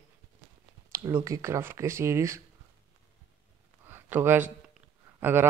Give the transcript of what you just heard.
लोकी craft के series. तो guys अगर।